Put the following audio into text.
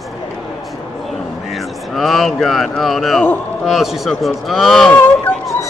Oh, man. Oh, God. Oh, no. Oh, she's so close. Oh.